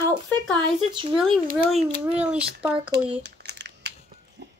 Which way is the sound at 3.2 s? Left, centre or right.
Right.